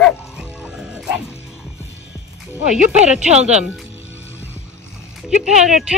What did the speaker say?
Oh, you better tell them. You better tell.